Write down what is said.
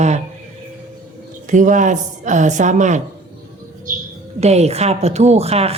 ถือว่าสามารถได้ค่าปลาทูค่า